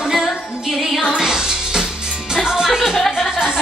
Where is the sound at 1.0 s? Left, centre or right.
Centre.